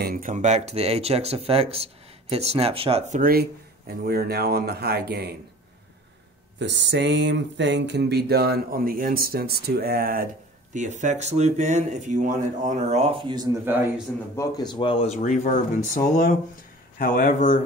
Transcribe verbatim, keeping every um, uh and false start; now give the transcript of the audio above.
Come back to the H X effects, hit snapshot three, and we are now on the high gain. The same thing can be done on the instance to add the effects loop in if you want it on or off using the values in the book as well as reverb and solo. However,